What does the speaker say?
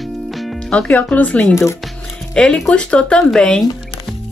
Olha que óculos lindo. Ele custou também.